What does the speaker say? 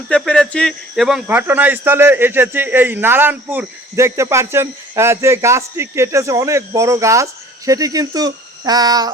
পেরেছি এবং ঘটনাস্থলে এসেছি। এই নারায়ণপুর দেখতে পাচ্ছেন যে গাছটি কেটেছে, অনেক বড় গাছ, সেটি কিন্তু।